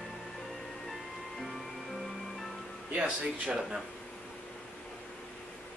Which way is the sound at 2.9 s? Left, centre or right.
Right.